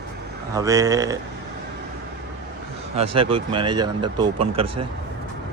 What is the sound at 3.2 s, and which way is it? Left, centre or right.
Speech, centre.